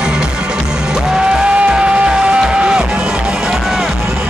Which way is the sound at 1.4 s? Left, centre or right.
Right.